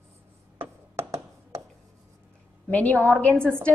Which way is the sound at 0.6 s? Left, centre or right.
Right.